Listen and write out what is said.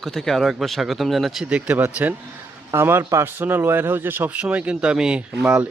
পক্ষ থেকে আরও একবার স্বাগতম জানাচ্ছি। দেখতে পাচ্ছেন আমার পার্সোনাল ওয়্যার হাউসে সবসময় কিন্তু আমি মাল